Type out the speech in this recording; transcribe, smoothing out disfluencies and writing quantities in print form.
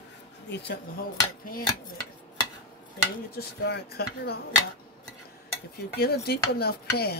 I need something to hold that pan with. Then you just start cutting it all up. If you get a deep enough pan,